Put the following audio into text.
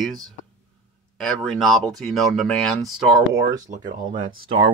Every novelty known to man, Star Wars. Look at all that Star